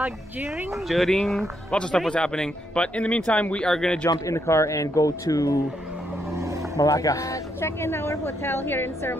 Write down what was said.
Jering. Jering. Lots of stuff was happening. But in the meantime, we are gonna jump in the car and go to Malacca. Check in our hotel here in Sir.